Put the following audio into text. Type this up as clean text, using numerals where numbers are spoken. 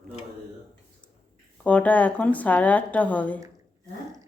কটা এখন? 8:30 হবে।